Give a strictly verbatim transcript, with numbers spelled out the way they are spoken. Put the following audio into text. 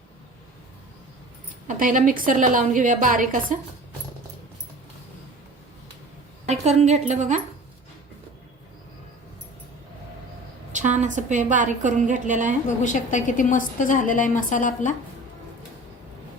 आता ह्याला मिक्सरला लावून घेऊया बारीक असं. बारीक करून घेतलं बघा, छान असं पे बारीक करून घेतलेलं आहे. बघू शकता किती मस्त झालेला आहे मसाला आपला.